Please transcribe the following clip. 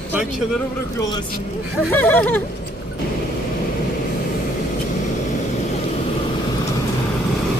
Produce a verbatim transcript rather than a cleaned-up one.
Ben kenara bırakıyorlar sanıyorum.